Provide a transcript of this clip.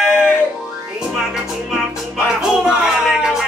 Fuma, que fuma, fuma. Fuma.